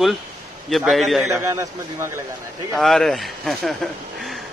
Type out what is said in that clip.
बिल्कुल ये बैठ जाएगा। लगाना, इसमें दिमाग लगाना है, ठीक है। अरे।